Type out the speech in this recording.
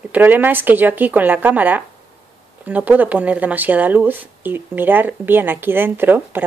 El problema es que yo aquí con la cámara no puedo poner demasiada luz y mirar bien aquí dentro para